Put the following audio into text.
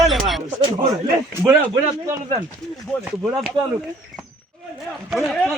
ઉભો રે, ઉભો રે, ઉભો રે, હપ્તો આલું તને. ઉભો રે, હપ્તો આલું. ઉભો રે, હપ્તો.